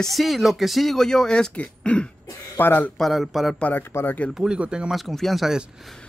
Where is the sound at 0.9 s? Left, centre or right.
Centre.